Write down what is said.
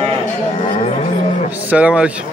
Selamünaleyküm.